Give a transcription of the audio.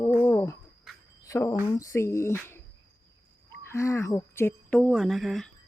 2 4 5 6 7 ตัวนะคะ